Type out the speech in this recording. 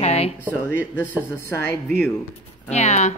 And so this is a side view. Yeah.